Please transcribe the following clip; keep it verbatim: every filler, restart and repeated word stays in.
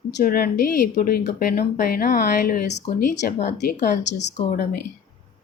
చూడండి, ఇప్పుడు ఇంకా పెనం పైన ఆయిల్ వేసుకొని చపాతీ కాల్చేసుకోవడమే.